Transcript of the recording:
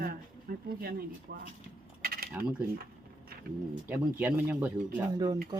ให้ปู่เขียนให้ดีกว่า มึงขึ้น แต่มึงเขียนมันยังบ่ถูกแล้ว โดนกล้อง